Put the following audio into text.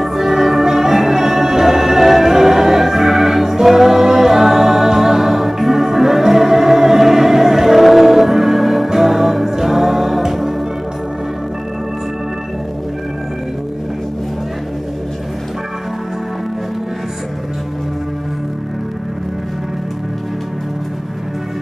(no speech)